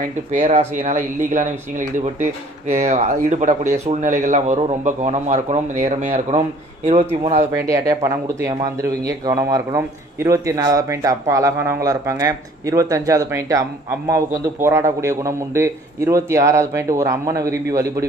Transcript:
Point பேராசையினால் இல்லீகலான விஷயங்களை ஈடுபடக்கூடிய சூழ்நிலைகள்லாம் வரும். ரொம்ப கவனமாக இருக்கணும், நேர்மையாக இருக்கணும். 23வது பாயிண்ட்டு யார்ட்டையா பணம் கொடுத்து ஏமாந்துருவீங்க, கவனமாக இருக்கணும். 24வது பாயிண்ட்டு அப்பா அழகானவங்களாக இருப்பாங்க. 25வது பாயிண்ட்டு அம்மாவுக்கு வந்து போராடக்கூடிய குணம் உண்டு. 26வது பாயிண்ட்டு ஒரு அம்மனை விரும்பி வழிபடு.